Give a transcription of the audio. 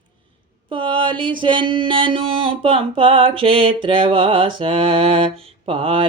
ಪಾಲಿಸೆನ್ನನು Pampa ಕ್ಷೇತ್ರವಾಸ.